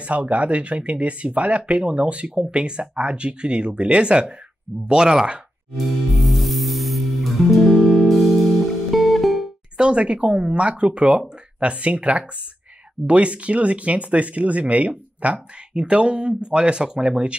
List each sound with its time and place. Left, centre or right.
0.0 s speech: right
6.1 s music: centre
9.8 s speech: right